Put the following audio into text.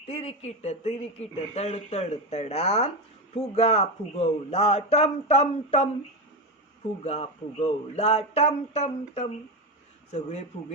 तिरकिट तिरकिट तडतड तडाम, फुगा फुगवला टम टम टम, फुगा फुगवला टम टम टम. सगळे फुगे.